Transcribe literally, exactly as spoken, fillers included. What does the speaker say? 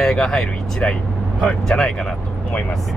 が入るいちだいじゃないかなと思います。